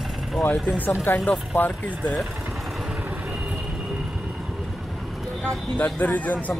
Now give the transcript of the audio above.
Oh, I think some kind of park is there. That's the reason some